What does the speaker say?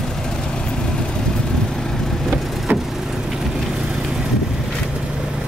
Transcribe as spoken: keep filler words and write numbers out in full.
(no speech)